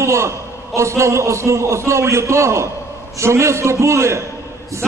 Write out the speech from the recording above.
Було основою того, що ми здобули.